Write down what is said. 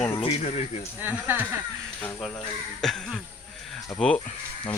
ഉള്ളൂ. അപ്പോൾ.